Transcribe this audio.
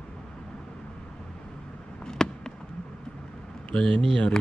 Dan yang ini nyari.